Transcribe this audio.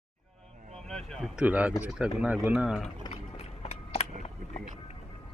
Itulah aku cakap guna guna. Aku tengok.